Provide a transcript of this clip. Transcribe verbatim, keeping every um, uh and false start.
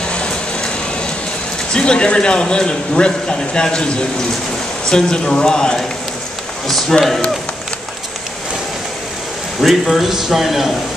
Seems like every now and then a grip kind of catches it and sends it awry, astray. Reapers trying to